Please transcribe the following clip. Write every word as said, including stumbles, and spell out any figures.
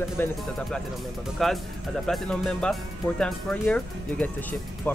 The benefit as a platinum member, because as a platinum member, four times per year, you get to ship for